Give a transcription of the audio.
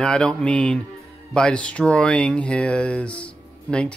I don't mean by destroying his